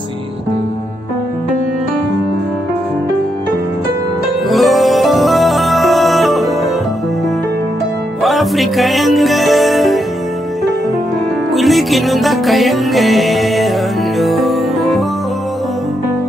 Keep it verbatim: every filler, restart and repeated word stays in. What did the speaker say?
Oh, Afrika yenge, kulikinu ndaka yenge, no.